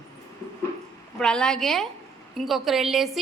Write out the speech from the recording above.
ఇప్పుడు అలాగే ఇంకొకరు వెళ్ళేసి.